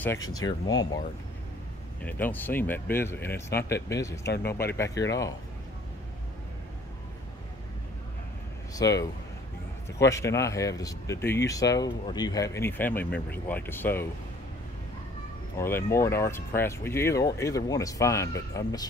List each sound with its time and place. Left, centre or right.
0.0 s speech: centre
8.7 s speech: centre
15.5 s speech: centre